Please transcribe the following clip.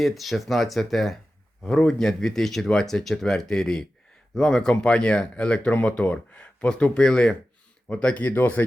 16 грудня 2024 рік. З вами компанія Електромотор. Поступили отакі досить.